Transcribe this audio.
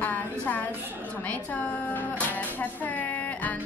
It has tomato, pepper, and